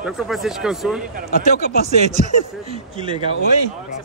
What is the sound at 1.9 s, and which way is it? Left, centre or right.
Speech, centre.